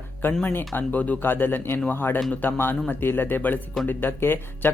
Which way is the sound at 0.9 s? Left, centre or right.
Left.